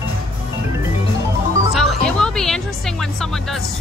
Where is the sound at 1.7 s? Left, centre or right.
Centre.